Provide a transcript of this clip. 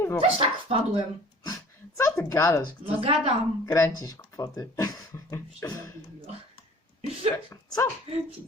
Też tak wpadłem. Co ty gadasz? No gadam. Kręcisz kłopoty. Co?